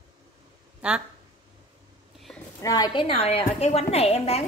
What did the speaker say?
Đó. Rồi cái nồi, cái quánh này em bán.